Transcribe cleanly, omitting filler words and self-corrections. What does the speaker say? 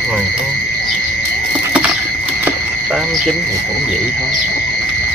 Rồi 8, 9 thì cũng vậy thôi.